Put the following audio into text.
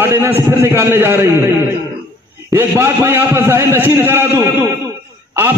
Ordinance फिर निकालने जा रही है। एक बात मैं यहाँ पर ज़हन नशीन करा दूं, आप।